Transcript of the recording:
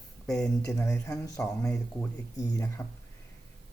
เป็น Generation 2 ในตระกูล XE นะครับ